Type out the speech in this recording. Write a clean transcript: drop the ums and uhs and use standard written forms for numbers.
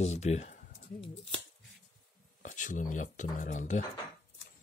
Bir açılım yaptım herhalde.